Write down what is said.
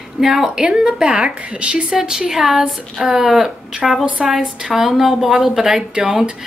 Now in the back, she said she has a travel size Tylenol bottle, but I don't.